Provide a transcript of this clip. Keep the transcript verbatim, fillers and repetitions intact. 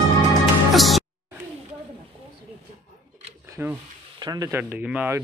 क्यों ठंड चढ़ गई मैं आग।